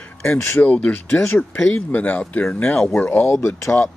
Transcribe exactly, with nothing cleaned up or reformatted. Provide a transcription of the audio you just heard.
And so there's desert pavement out there now where all the top